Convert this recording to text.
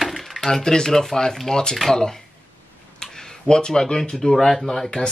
and 305 multicolor. What you are going to do right now, you can